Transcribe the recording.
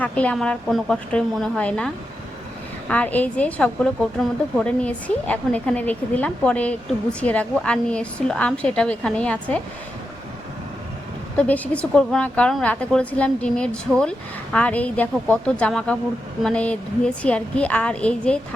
থাকলে আমার আর কোনো কষ্টই মনে হয় না। আর এই যে সবগুলো কৌটোর মধ্যে ভরে নিয়েছি, এখন এখানে রেখে দিলাম, পরে একটু গুছিয়ে রাখবো। আর নিয়ে এসেছিলো আম, সেটাও এখানেই আছে। তো বেশি কিছু করবো না, কারণ রাতে করেছিলাম ডিমের ঝোল। আর এই দেখো কত জামা কাপড় মানে ধুয়েছি আর কি। আর এই যে।